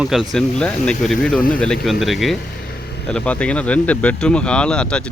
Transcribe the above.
3.75 சென்டில் இன்றைக்கி ஒரு வீடு ஒன்று விலைக்கு வந்திருக்கு. அதில் பார்த்தீங்கன்னா 2 bedroom hall attach.